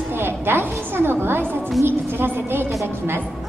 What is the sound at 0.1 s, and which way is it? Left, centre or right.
A woman's voice, right.